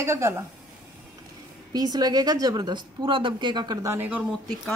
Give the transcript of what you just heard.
गला पीस लगेगा जबरदस्त, पूरा दबके का करदाने का और मोती का।